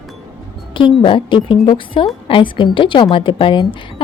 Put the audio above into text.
কিংবা টিফিন বক্সেও আইসক্রিমটা জমাতে পারেন।